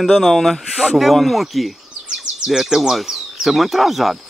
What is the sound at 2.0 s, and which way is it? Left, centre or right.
Speech, centre.